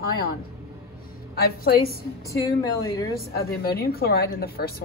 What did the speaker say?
Ion. I've placed 2 milliliters of the ammonium chloride in the first